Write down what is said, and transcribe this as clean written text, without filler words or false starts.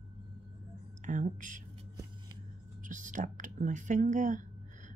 Ouch. Just stabbed my finger.